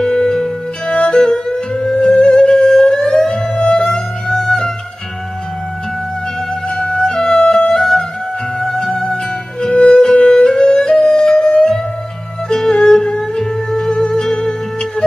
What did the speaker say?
(no speech)